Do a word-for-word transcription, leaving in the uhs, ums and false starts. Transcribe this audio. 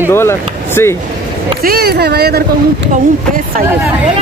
Un dólar. Sí. Sí, se va a llenar con un, con un peso.